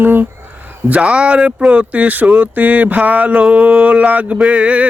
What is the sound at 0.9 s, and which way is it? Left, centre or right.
Speech, centre.